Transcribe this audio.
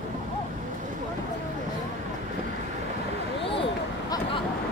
오!